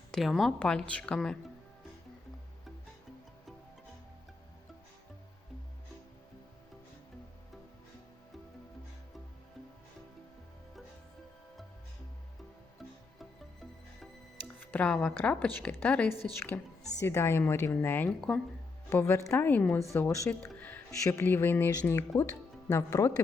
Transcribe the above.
Трьома пальчиками. Вправа крапочки та рисочки. Сідаємо рівненько, повертаємо зошит, щоб лівий нижній кут навпроти.